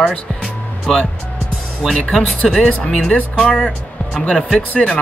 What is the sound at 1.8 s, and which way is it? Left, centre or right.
Speech, centre.